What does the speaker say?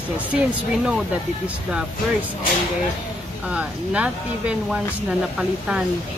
Since we know that it is the first and not even once na napalitan.